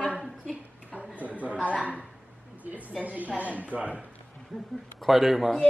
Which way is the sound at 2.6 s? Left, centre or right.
Right.